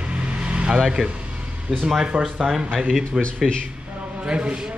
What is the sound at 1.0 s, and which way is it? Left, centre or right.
Speech, centre.